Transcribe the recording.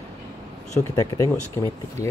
So kita akan tengok skematik dia.